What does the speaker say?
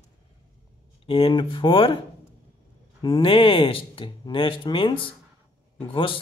N for nest. Nest means.